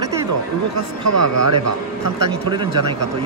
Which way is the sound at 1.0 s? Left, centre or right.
Right.